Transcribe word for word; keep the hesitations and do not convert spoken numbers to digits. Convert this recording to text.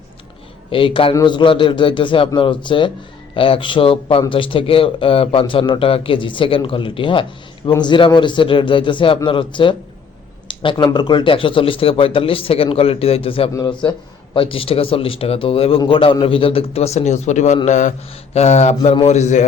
এই current মরিচগুলোর rate যাইতেছে আপনার হচ্ছে একশো পঞ্চাশ থেকে পঞ্চান্ন টাকা KG, second quality. হ্যাঁ, এবং জিরা মরিচের রেট যাইতেছে আপনার হচ্ছে এক নম্বর কোয়ালিটি একশো চল্লিশ থেকে পঁয়তাল্লিশ, সেকেন্ড কোয়ালিটি যাইতেছে আপনার হচ্ছে পঁয়ত্রিশ টাকা চল্লিশ টাকা। তো এবং গোডাউনের ভিতর দেখতে পাচ্ছেন হিউজ পরিমাণ আপনার মরিচ।